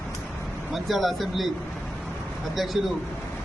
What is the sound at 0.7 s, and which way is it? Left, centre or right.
Speech, centre.